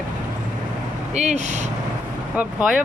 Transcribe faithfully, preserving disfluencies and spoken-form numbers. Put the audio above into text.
ইস, আবার ভয়ও।